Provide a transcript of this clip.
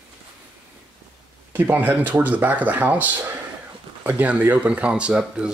Keep on heading towards the back of the house. Again, the open concept is